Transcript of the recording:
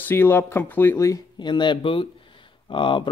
Seal up completely in that boot. But